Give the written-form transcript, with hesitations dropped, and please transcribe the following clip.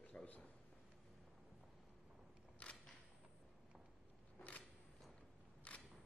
Closer.